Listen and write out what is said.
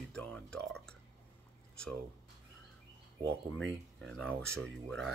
Darn dark. So walk with me and I will show you what I